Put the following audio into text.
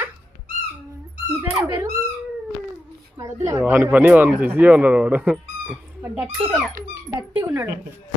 నీ పేరేం పేరు? వాడు వద్దులే, వాని పని వాని బిజీగా ఉన్నాడు వాడు. వాడు డట్టి ఫెలో, డట్టిగా ఉన్నాడు.